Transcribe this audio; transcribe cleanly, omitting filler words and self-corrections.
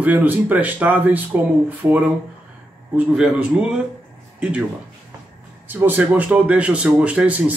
Governos imprestáveis como foram os governos Lula e Dilma. Se você gostou, deixa o seu gostei, se